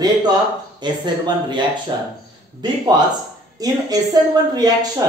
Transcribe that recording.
Rate of SN1 reaction, because in SN1 reaction.